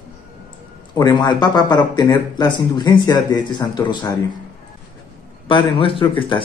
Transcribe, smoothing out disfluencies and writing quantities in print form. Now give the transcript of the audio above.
Oremos al Papa para obtener las indulgencias de este Santo Rosario. Padre nuestro que estás